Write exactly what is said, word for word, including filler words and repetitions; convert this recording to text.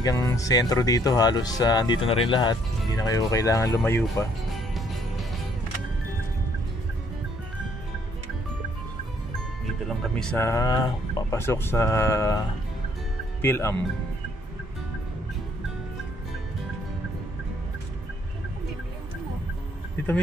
Ang sentro dito, halos uh, andito na rin lahat. Hindi na kayo kailangan lumayo pa. Dito lang kami sa papasok sa Philam. Dito.